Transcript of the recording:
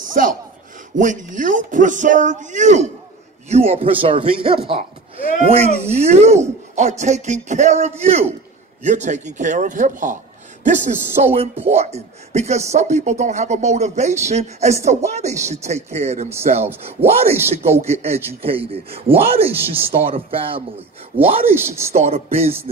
Self. When you preserve you, you are preserving hip hop. When you are taking care of you, you're taking care of hip hop. This is so important because some people don't have a motivation as to why they should take care of themselves, why they should go get educated, why they should start a family, why they should start a business.